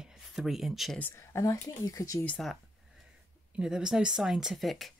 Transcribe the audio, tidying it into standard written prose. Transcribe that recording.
3 inches. And I think you could use that. You know, there was no scientific